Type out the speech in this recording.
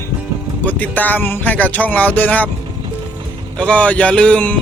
กดติดตามให้กับช่องเราด้วยนะครับ แล้วก็อย่าลืม